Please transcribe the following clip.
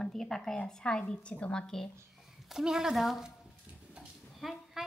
দিকে তাকায় আছে, হাই দিচ্ছে তোমাকে। তুমি হ্যালো দাও, হ্যাঁ হাই।